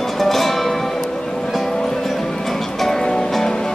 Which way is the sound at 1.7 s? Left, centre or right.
Centre.